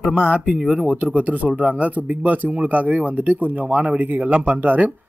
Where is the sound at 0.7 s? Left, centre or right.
Right.